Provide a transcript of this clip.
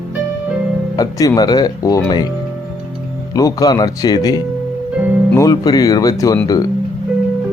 அத்திமர உவமை. லூக்கா நற்செய்தி நூல் பிரிவு 21.